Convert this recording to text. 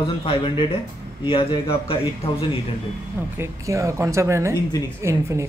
500 है, ये आ जाएगा आपका 8800। ओके, क्या कौन सा ब्रांड है? इन्फिनिक्स। इन्फिनिक्स।